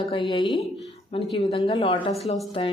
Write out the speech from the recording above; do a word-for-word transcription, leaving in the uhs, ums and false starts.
అయ్యాయి. మనకి ఈ విధంగా లోటస్లో వస్తాయి.